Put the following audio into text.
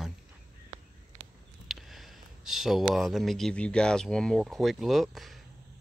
So let me give you guys one more quick look.